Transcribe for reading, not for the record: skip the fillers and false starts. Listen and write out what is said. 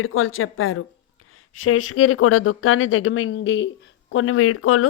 వీడ్కోలు చెప్పారు. శేషగిరి కూడా దుఃఖాన్ని దిగమింగి కొన్ని వీడ్కోలు.